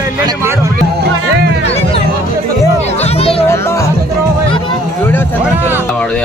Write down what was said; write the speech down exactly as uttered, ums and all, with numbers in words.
ಮಾಡಿದೆ.